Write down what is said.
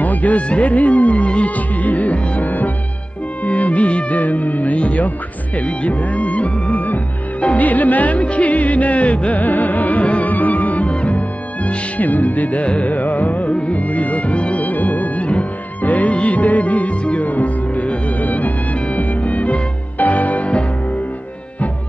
O gözlerin için ümidim yok sevgiden, bilmem ki neden. Şimdi de ağlıyorum ey deniz gözlüm.